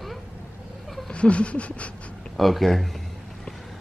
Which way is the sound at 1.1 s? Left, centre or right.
Left.